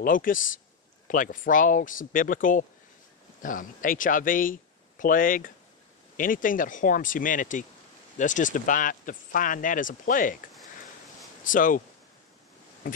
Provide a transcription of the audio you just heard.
Locusts, plague of frogs, biblical, HIV, plague, anything that harms humanity, let's just define that as a plague. So if